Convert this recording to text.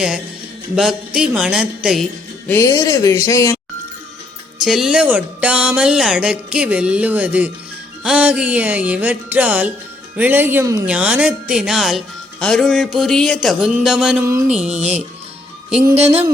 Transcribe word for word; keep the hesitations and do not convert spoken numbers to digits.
பக்தி மனத்தை வேறு விஷயம் செல்ல ஒட்டாமல் அடக்கி வெல்லுவது ஆகிய இவற்றால் விளையும் ஞானத்தினால் அருள் புரிய தகுந்தவனும் நீயே. இங்கனம்.